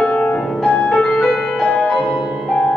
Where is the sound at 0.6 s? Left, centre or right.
Centre.